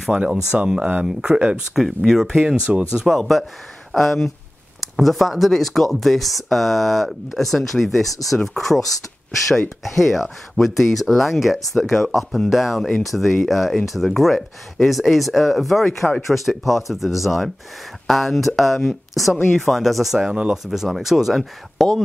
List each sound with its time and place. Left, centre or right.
0.1 s speech: centre
1.8 s speech: centre
2.4 s speech: right
3.2 s speech: centre
9.9 s speech: centre